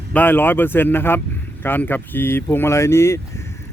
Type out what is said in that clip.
ได้100%นะครับ การขับขี่พวงมาลัยนี้